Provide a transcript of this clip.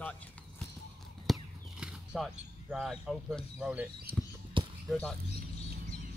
Touch. Touch, drag, open, roll it. Good touch.